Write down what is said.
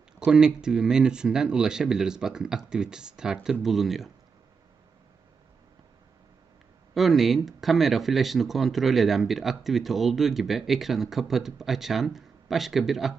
Connectivity menüsünden ulaşabiliriz. Bakın, Activity Starter bulunuyor. Örneğin kamera flash'ını kontrol eden bir aktivite olduğu gibi ekranı kapatıp açan başka bir